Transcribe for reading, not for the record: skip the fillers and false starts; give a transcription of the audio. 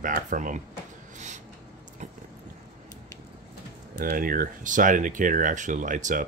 Back from them. And then your side indicator actually lights up.